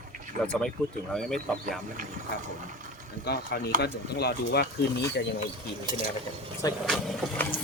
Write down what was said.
เราจะไม่พูดถึงเราไม่ตอบย้ำเรื่องนี้ ครับผมงั้นก็คราวนี้ก็เดี๋ยวต้องรอดูว่าคืนนี้จะยังไงอีกทีนึงใช่ไหมครับอาจารย์ ใช่ครับ